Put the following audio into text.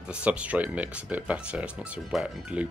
The substrate mix a bit better, it's not so wet and gloopy.